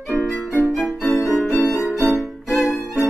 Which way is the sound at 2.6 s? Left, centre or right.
Left.